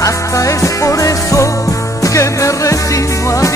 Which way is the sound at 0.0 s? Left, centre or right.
Left.